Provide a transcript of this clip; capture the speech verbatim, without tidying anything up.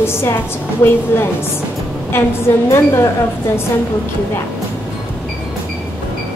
Set wavelength and the number of the sample cuvette.